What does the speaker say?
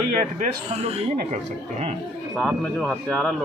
At best हम लोग यही ना कर सकते हैं। साथ में जो हत्यारा लोग।